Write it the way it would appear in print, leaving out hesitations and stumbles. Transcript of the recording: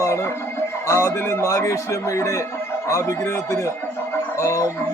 അതിൽ നാഗേഷിയമ്മയുടെ ആ വിഗ്രഹത്തിന്.